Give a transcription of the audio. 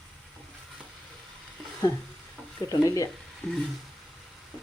കിട്ടണില്ല.